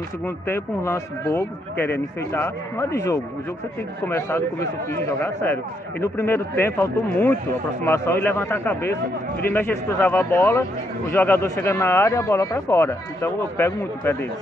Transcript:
No segundo tempo, um lance bobo, querendo enfeitar, não é de jogo. O jogo você tem que começar do começo ao fim e jogar sério. E no primeiro tempo faltou muito aproximação e levantar a cabeça. Ele mexe, eles cruzavam a bola, o jogador chega na área e a bola para fora. Então eu pego muito o pé deles.